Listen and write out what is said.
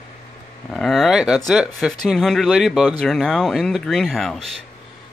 Alright, that's it. 1,500 ladybugs are now in the greenhouse.